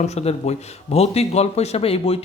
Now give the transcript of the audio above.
সংসদের বই। ভৌতিক গল্প হিসাবে এই বইটি।